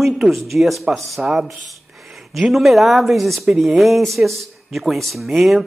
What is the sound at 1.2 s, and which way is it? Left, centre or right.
Speech, centre.